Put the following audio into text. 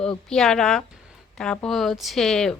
পেয়ারা, তারপর হচ্ছে।